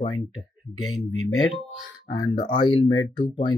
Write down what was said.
Point gain we made, and oil made 2.